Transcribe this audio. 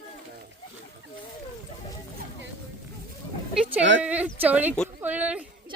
ಚೌಳಿ.